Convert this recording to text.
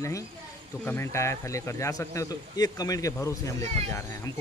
नहीं, तो कमेंट आया था लेकर जा सकते हैं, तो एक कमेंट के भरोसे हम लेकर जा रहे हैं। हमको।